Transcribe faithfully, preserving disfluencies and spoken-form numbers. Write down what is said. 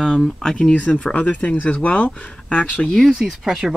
Um, I can use them for other things as well. I actually use these pressure